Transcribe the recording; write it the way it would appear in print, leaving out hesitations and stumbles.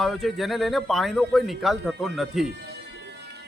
આવ્યો છે, જેને લઈને પાણીનો કોઈ નિકાલ થતો નથી.